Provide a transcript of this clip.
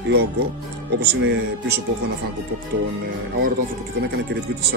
Logo, όπως είναι πίσω που έχω ένα Funko Pop τον αόρατο άνθρωπο και τον έκανα και review της.